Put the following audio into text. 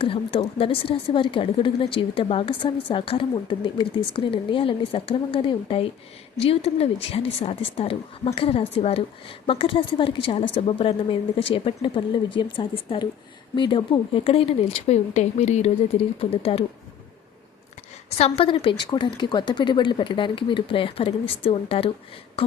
గ్రహంతో ధనుసు రాశి వారికి అడుగడుగున జీవిత భాగస్వామి సహకారం ఉంటుంది. మీరు తీసుకునే నిర్ణయాలన్నీ సక్రమంగానే ఉంటాయి. జీవితంలో విజయాన్ని సాధిస్తారు. మకర రాశి వారు. మకర రాశి వారికి చాలా శుభప్రదమైనదిగా చేపట్టిన పనుల్లో విజయం సాధిస్తారు. మీ డబ్బు ఎక్కడైనా నిలిచిపోయి ఉంటే మీరు ఈరోజు తిరిగి పొందుతారు. సంపదను పెంచుకోవడానికి కొత్త పెట్టుబడులు పెట్టడానికి మీరు పరిగణిస్తూ ఉంటారు.